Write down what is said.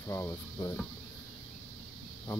Trellis, but I'm